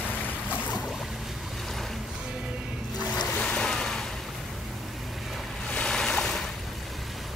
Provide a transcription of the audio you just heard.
(no speech)